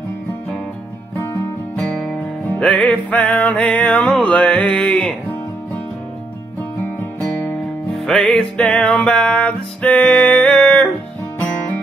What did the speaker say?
They found him a-laying face down by the stairs.